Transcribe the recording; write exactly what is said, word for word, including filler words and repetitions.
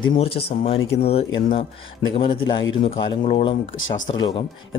ഗതിമൂർച്ച സമ്മാനിക്കുന്നത് എന്ന നിഗമനത്തിലായിരുന്നു കാലങ്ങളോളം ശാസ്ത്രലോകം.